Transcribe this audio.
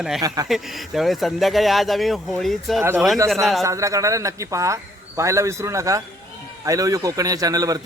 नाही, त्यामुळे संध्याकाळी आज आम्ही होळीचं दहन आज होळीचा सण करणार आहोत. साजरा करणार आहे. नक्की पहा, पाहायला विसरू नका I love you Konkan या चॅनलवरती.